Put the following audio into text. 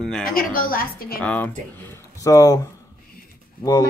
I'm gonna go last again. So, well.